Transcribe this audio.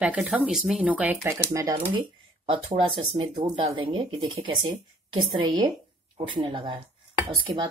Packet हम इसमें इनो का एक पैकेट मैं डालूंगी और थोड़ा सा इसमें दूध डाल देंगे कि देखिए कैसे किस तरह ये उठने लगा है। और उसके बाद।